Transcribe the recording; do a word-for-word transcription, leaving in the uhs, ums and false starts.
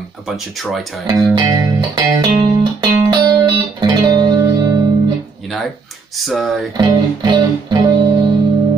A bunch of tritones. You know? So.